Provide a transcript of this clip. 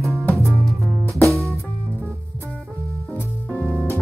(no speech)